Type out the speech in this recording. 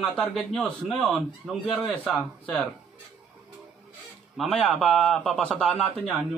Target news ngayon, nung Biyernes, sir. Mamaya, papasadaan natin yan.